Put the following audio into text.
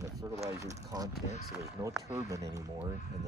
The fertilizer content, so there's no turbine anymore in